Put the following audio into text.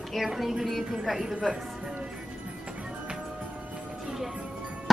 Anthony, who do you think got you the books? TJ.